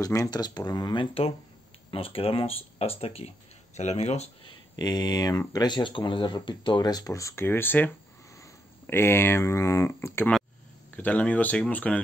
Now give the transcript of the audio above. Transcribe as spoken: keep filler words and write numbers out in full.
Pues mientras, por el momento, nos quedamos hasta aquí. ¿Sale, amigos? Eh, gracias, como les repito, gracias por suscribirse. Eh, ¿Qué más? ¿Qué tal, amigos? Seguimos con el